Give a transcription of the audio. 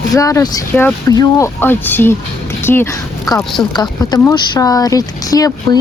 Зараз я п'ю оці такі в капсулках, тому що рідкі.